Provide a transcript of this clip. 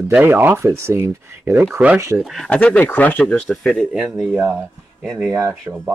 Day off, it seemed. Yeah, they crushed it. I think they crushed it just to fit it in the actual box.